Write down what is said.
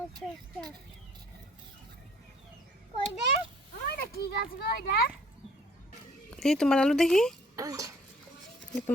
কই রে? কি গাছ গো এটা? দেখি তোমার আলু দেখি।